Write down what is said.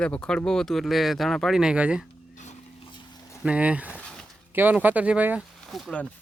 ખડ બહુ હતું એટલે ધાણા પાડી નાખ્યા છે. ને કેવાનું ખાતર છે ભાઈ આ? કુકડાનું.